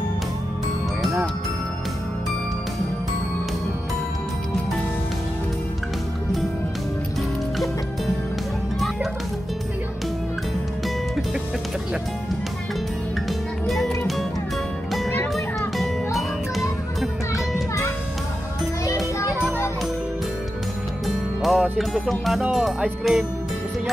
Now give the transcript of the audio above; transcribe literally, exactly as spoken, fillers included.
O, ayan na. Oh, sinong gustong ano, ice cream? Gusto niyo?